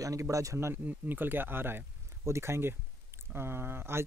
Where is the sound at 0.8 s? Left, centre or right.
Right.